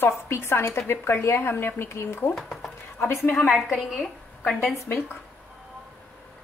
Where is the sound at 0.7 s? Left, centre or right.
Left.